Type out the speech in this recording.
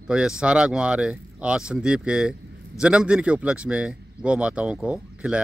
तो ये सारा ग्वार आज संदीप के जन्मदिन के उपलक्ष्य में गौ माताओं को खिलाया।